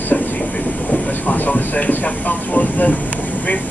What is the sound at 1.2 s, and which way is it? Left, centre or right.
Speech, left.